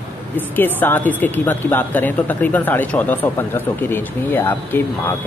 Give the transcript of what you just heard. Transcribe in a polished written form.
इसके साथ इसके कीमत की बात करें तो तकरीबन 1450-1500 की रेंज में ये आपके मार्केट।